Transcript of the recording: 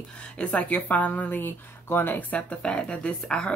It's like you're finally going to accept the fact that this, I heard.